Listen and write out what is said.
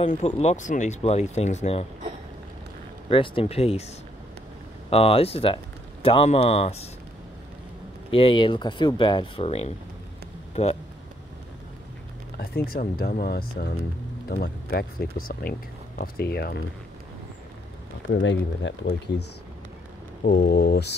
Even put locks on these bloody things now. Rest in peace. Oh, this is that dumbass. Yeah, look, I feel bad for him. But I think some dumbass done like a backflip or something off the maybe where that bloke is. Or